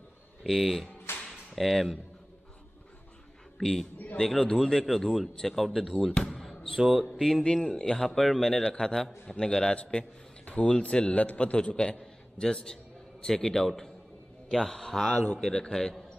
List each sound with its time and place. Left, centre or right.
0.4 s speech: centre
1.1 s a sound: left
1.5 s speech: centre
3.5 s a man's voice: centre
4.8 s speech: centre
6.1 s basketball bounce: centre
6.7 s speech: centre
7.2 s a man's voice: centre
7.4 s a man's voice: centre